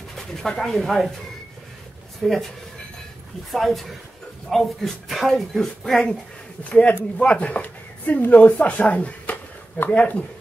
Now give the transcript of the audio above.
In Vergangenheit. Es wird die Zeit aufgeteilt, gesprengt. Es werden die Worte sinnlos erscheinen. Wir werden